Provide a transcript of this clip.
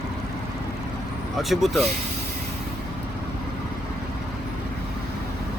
아침부터.